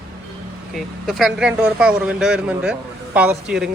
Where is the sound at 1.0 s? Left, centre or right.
Centre.